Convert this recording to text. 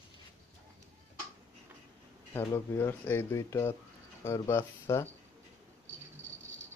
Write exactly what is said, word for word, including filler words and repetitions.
Hello viewers, এই দুইটা ওর বাচ্চা।